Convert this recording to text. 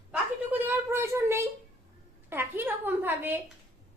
বাকিটুকু দেওয়ার প্রয়োজন নেই। একই রকম ভাবে।